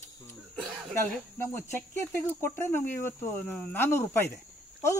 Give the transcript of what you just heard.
ಯಾವ್ದು ನಮ್ಗೆ ಚಕ್ಕೆ ತೆಗೆದು ಕೊಟ್ಟರೆ ನಮಗೆ ಇವತ್ತು 400 ರೂಪಾಯಿ ಇದೆ. ಅದು.